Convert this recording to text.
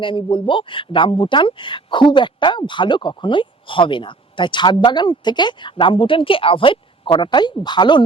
আমি বলবো রামবুটান খুব একটা ভালো কখনোই হবে না। তাই ছাদ বাগান থেকে রামবুটানকে অ্যাভয়েড করাটাই ভালো।